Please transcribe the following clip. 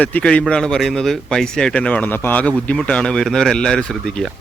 എത്തിക്കഴിയുമ്പോഴാണ് പറയുന്നത് പൈസയായിട്ട് തന്നെ വേണമെന്ന്. അപ്പോൾ ആകെ ബുദ്ധിമുട്ടാണ്. വരുന്നവരെല്ലാവരും ശ്രദ്ധിക്കുക.